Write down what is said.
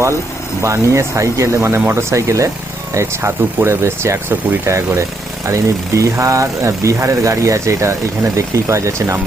বানিয়ে সাইকেলে মানে মোটর সাইকেলে এই ছাতু পড়ে বেচছে 120 টাকা করে। আর ইনি বিহারের গাড়ি আছে, এটা এখানে দেখতেই পাওয়া যাচ্ছে নাম্বার।